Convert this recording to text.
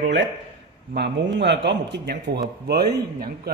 Rolex mà muốn có một chiếc nhẫn phù hợp với nhẫn.